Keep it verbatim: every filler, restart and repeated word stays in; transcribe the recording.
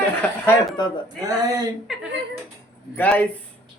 Hi. Guys.